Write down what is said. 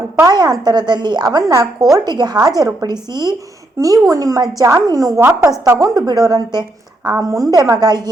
ಉಪಾಯಾಂತರದಲ್ಲಿ ಅವನ್ನ ಕೋರ್ಟಿಗೆ ಹಾಜರುಪಡಿಸಿ ನೀವು ನಿಮ್ಮ ಜಾಮೀನು ವಾಪಸ್ ತಗೊಂಡು ಬಿಡೋರಂತೆ. ಆ ಮುಂಡೆ ಮಗ.